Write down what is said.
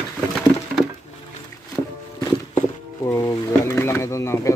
Puro galing lang ito ng